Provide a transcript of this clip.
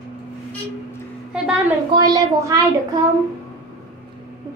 Hay ba mình coi level 2 được không?